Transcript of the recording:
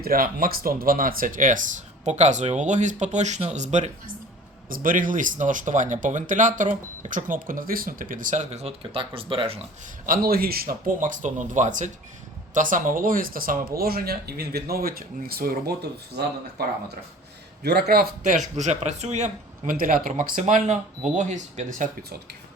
Maxton 12S показує вологість поточну, зберіглись налаштування по вентилятору. Якщо кнопку натиснути, 50% також збережено. Аналогічно по Maxton 20, та сама вологість, те саме положення, і він відновить свою роботу в заданих параметрах. Duracraft теж вже працює, вентилятор максимально, вологість 50%.